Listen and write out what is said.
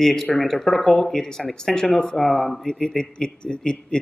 The Experimenter protocol, it is an extension of, it